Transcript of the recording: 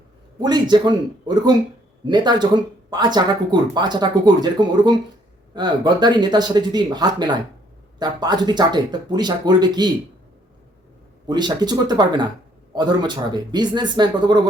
Police যখন ওরকম নেতার যখন পা চাটা কুকুর, পা চাটা কুকুর যেরকম ওরকম গদ্দারি নেতার সাথে যদি হাত মেলায়, তার পা যদি চাটে, তা পুলিশ আর করবে কি? পুলিশ আর কিছু করতে পারবে না, অধর্ম ছড়াবে। বিজনেসম্যান কত বড়।